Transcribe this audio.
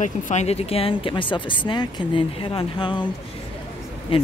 I can find it again, get myself a snack, and then head on home and